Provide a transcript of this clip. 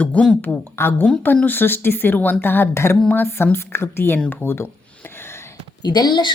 ಗುಂಪು, ಆ ಗುಂಪನ್ನು ಸೃಷ್ಟಿಸಿರುವಂತಹ ಧರ್ಮ, ಸಂಸ್ಕೃತಿ ಎನ್ಬಹುದು. ಇದೆಲ್ಲ.